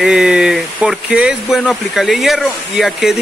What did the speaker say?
¿Por qué es bueno aplicarle hierro y a qué